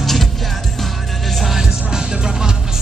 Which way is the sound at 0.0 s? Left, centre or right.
Centre.